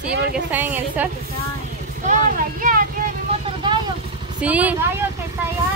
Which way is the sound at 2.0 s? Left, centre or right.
Right.